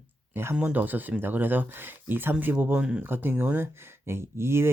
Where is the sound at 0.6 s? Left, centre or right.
Right.